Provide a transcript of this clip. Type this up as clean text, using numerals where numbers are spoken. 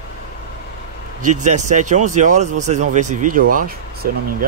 Dia 17, 11 horas, vocês vão ver esse vídeo, eu acho, se eu não me engano.